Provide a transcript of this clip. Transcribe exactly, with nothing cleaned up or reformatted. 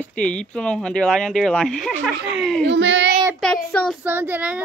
T Y, underline, underline. O meu é Petson Sander.